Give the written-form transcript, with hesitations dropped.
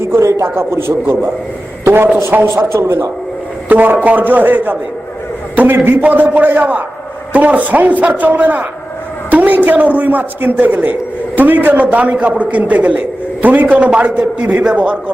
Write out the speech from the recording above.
কি করে এই টাকা পরিশোধ করবা? তোমার তো সংসার চলবে না, তোমার কর্জ হয়ে যাবে, তুমি বিপদে পড়ে যাবা, তোমার সংসার চলবে না। তুমি কেন রুই মাছ কিনতে গেলে? তুমি কেন দামি কাপড় কিনতে গেলে? তুমি কেন বাড়িতে টিভি ব্যবহার করো?